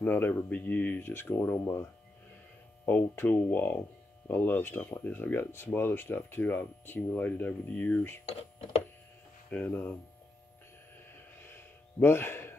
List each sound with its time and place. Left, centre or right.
0.0 s speech: left
9.5 s speech: left
12.0 s speech: left